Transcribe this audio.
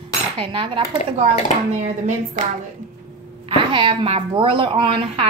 Okay, now that I put the garlic on there, the minced garlic, I have my broiler on high.